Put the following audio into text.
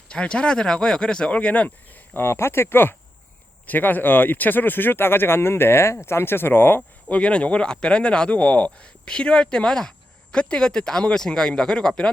잘 자라더라고요. 그래서 올해는 밭에 거 제가 잎채소를 수시로 따가지고 갔는데 쌈채소로 올해는 요거를 앞베란다 놔두고 필요할 때마다 그때그때 따먹을 생각입니다. 그리고 앞베란다.